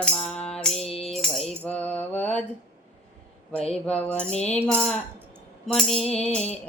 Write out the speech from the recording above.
રમાવે. વૈભવ જ વૈભવને મને.